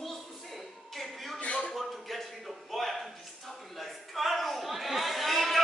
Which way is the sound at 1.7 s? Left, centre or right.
Centre.